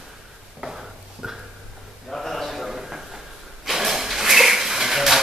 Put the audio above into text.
Ja teraz się robię.